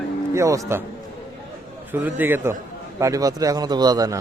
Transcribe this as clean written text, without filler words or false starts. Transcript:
কি অবস্থা শুরুর দিকে তো পাটিপত্র এখনো তো বোঝা যায় না।